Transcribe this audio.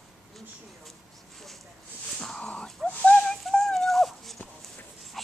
Blue Shield for the benefit. Oh, you better smile.